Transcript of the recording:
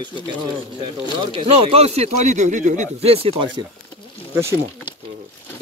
Non, toi aussi, toi les deux, les deux, les deux. Viens ici, toi ici. Là. Viens chez moi.